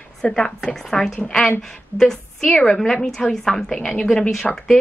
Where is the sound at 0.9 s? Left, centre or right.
Centre.